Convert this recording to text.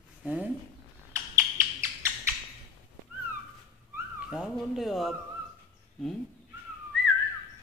हैं? क्या बोल रहे हो आप?